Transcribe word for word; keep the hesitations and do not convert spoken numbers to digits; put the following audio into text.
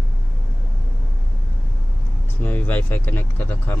इसमें भी wifi connect कर रखा है।